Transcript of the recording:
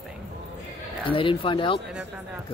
Yeah. And they didn't find out? They never found out.